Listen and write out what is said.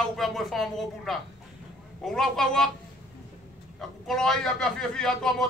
Pea mo e fanga mokopuna. ʻOku ou laukau atu, ʻoku koloaʻia pea fiefia atu mo